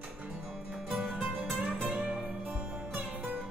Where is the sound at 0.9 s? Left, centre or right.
Centre.